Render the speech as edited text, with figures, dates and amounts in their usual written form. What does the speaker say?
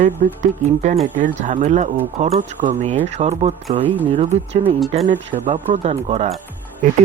ভিত্তিক ইন্টারনেটের ঝামেলা ও খরচ কমিয়ে সর্বত্রই নিরবিচ্ছিন্ন ইন্টারনেট সেবা প্রদান করা। এটি।